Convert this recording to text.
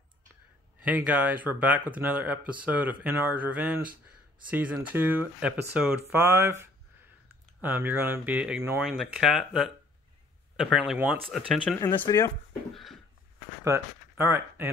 Hey guys, we're back with another episode of NR's Revenge, Season 2, Episode 5. You're going to be ignoring the cat that apparently wants attention in this video. But, alright, and